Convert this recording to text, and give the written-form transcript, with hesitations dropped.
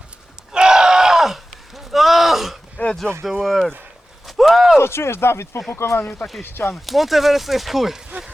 Edge of the world. Co czujesz, Dawid, po pokonaniu takiej ściany? Mount Everest to jest chuj.